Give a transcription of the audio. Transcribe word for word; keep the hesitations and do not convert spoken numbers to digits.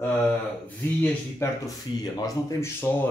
uh, vias de hipertrofia. Nós não temos só